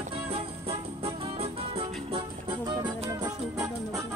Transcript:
Huwag ka na nabasukan na.